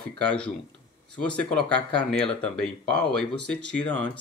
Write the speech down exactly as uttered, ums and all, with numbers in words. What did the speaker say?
Ficar junto. Se você colocar canela também em pau, aí você tira antes.